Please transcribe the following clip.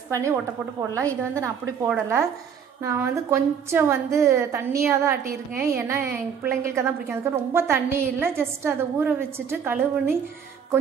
பண்ணி ஒட்டை போட்டு போடலாம். இது வந்து நான் அப்படி போடலை, நான் வந்து கொஞ்சம் வந்து தண்ணியாக தான் ஆட்டியிருக்கேன். ஏன்னா எங்கள் பிள்ளைங்களுக்கு தான் பிடிக்கும். அதுக்கு ரொம்ப தண்ணி இல்லை, ஜஸ்ட் அதை ஊற வச்சுட்டு கழுவுனி.